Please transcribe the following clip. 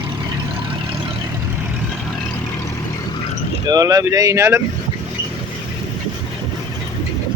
Şöyle bir de inelim.